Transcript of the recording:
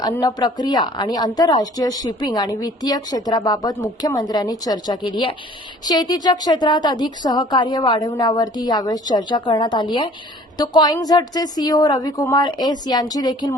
अन्न प्रक्रिया आणि आंतरराष्ट्रीय शिपिंग आणि वित्तीय क्षेत्राबाबत मुख्यमंत्र्यांनी चर्चा केली आहे. शेतीच्या क्षेत्रात अधिक सहकार्य वाढवण्यावरती यावेळेस चर्चा करण्यात आली आहे. तो कॉइंगझटचे सीईओ रविकुमार एस यांची देखील.